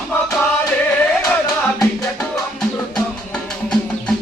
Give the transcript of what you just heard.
అమ్మ పాలే కదా బిడ్డకు అమృతం.